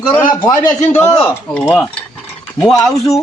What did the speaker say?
કરો ને. ભોય બેસીને તો. ઓહો. હું આવું છું.